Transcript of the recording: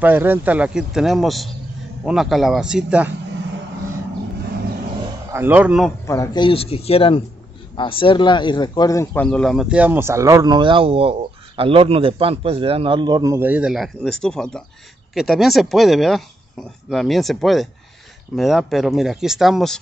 Rental, aquí tenemos una calabacita al horno para aquellos que quieran hacerla. Y recuerden cuando la metíamos al horno, ¿verdad? O al horno de pan, pues, ¿verdad? No al horno de ahí de la estufa, que también se puede, ¿verdad? También se puede, ¿verdad? Pero mira, aquí estamos.